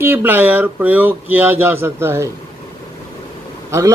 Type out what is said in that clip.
Multiplier प्रयोग किया जा सकता है। अगला।